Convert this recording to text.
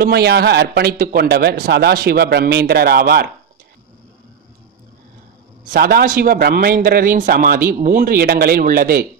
முழுமையாக அர்ப்பணித்துக் கொண்டவர் சதாசிவ பிரம்மேந்திரர் ஆவார். சதாசிவ பிரம்மேந்திரரின் சமாதி 3 இடங்களில் உள்ளது.